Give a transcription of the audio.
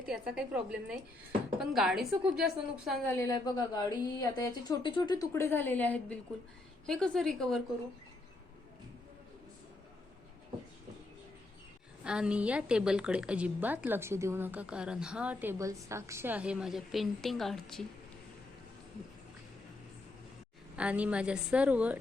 याचा काही प्रॉब्लेम नाही, पण गाडीचं खूप जास्त नुकसान झालेलं आहे. बघा, गाडी आता याचे छोटे छोटे तुकडे झालेले आहेत बिलकुल. हे कसं रिकवर करू? आणि या टेबलकडे अजिबात लक्ष देऊ नका, कारण हा टेबल साक्ष आहे माझ्या पेंटिंग आर्टची आणि माझ्या सर्व.